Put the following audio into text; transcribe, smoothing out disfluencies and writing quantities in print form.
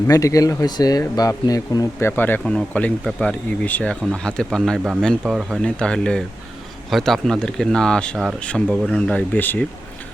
Medical হয়েছে বা আপনি কোনো পেপার এখনও কলিং পেপার এই বিষয়ে এখনও হাতে পান নাই বা ম্যান পাওয়ার হয়নি, তাহলে হয়তো আপনাদেরকে না আসার সম্ভাবনাটাই বেশি।